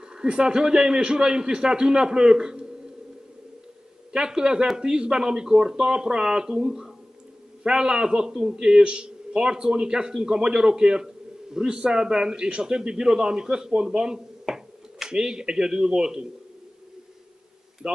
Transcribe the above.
Tisztelt Hölgyeim és Uraim, tisztelt ünneplők! 2010-ben, amikor talpra álltunk, fellázadtunk és harcolni kezdtünk a magyarokért Brüsszelben és a többi birodalmi központban, még egyedül voltunk. De